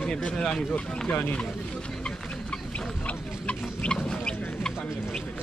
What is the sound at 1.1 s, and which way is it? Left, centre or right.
Speech, left.